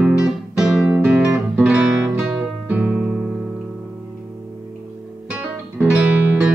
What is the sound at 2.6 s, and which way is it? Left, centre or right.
Music, right.